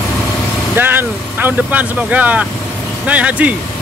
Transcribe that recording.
Dan tahun depan semoga naik haji.